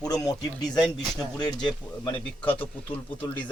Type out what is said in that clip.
পুরো motive design, বিষ্ণুপুরের যে মানে বিখ্যাত পুতুল পুতুল ডিজাইন।